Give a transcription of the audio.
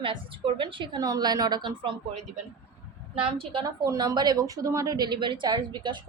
Message করবেন, সেখানে online order confirm করে দিবেন। নাম, ঠিকানা, ফোন নাম্বার এবং শুধুমাত্র ডেলিভারি চার্জ বিকাশ।